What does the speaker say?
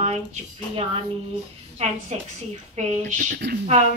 Cipriani and Sexy Fish.